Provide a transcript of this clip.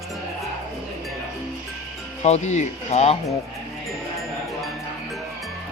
เข้าที่ขา6